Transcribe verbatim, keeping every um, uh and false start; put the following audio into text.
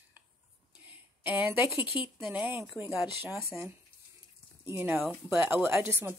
And they could keep the name Queen Goddess Johnson, you know, but I, I just want